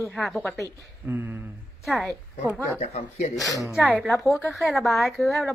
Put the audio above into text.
ฮาปกติ อืม ใช่ ผมก็ เกิดจากความเครียดเฉย ใช่แล้วโพสต์ก็แค่ระบายคือให้ระ